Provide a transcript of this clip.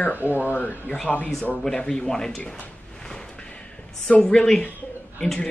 Or your hobbies or whatever you want to do. So really, introduce.